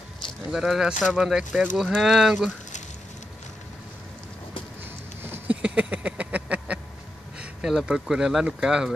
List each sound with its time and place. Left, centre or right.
0.5 s speech: centre
5.2 s a sound: right
7.3 s speech: centre